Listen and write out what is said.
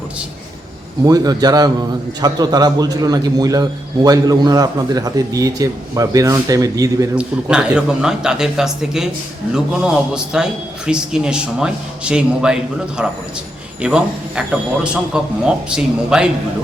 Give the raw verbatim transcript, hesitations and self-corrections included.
করছি। মই- যারা উম, ছাত্র তারা বলছিল নাকি মহিলা মোবাইলগুলো ওনারা আপনাদের হাতে দিয়েছে বা বেরানোর টাইমে দিয়ে দিবেন, এরকম কোনো কথা কি? না, এরকম নয়। তাদের কাছ থেকে লুকোনো অবস্থায় ফ্রিস্কিনের সময় সেই মোবাইলগুলো ধরা পড়েছে এবং একটা বড় সংখ্যক মব সেই মোবাইলগুলো।